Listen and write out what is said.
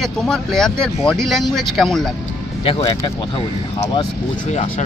তোমার প্লেয়ারদের body language কেমন লাগছে? দেখো, একটা কথা বলি, হাবাস কোচ হয়ে আসার।